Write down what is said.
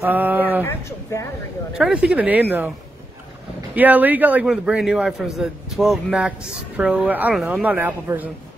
Trying to think of the name though. Yeah, lady got like one of the brand new iPhones, the 12 Max Pro. I don't know. I'm not an Apple person.